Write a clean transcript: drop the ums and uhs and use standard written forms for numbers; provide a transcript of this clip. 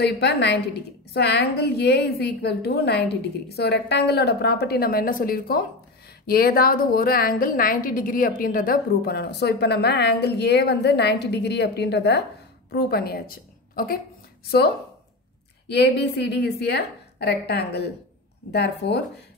இப்போ 90 degree. So angle A is equal to 90 degree. So ரெக்டாங்கிளோட property நம்ம என்ன சொல்லியிருக்கோம்? ஏதாவது ஒரு ஆங்கிள் 90 டிகிரி அப்படின்றத ப்ரூவ் பண்ணணும். ஸோ இப்போ நம்ம ஆங்கிள் ஏ வந்து 90 டிகிரி அப்படின்றத ப்ரூவ் பண்ணியாச்சு. Okay, so ABCD is a rectangle. Therefore,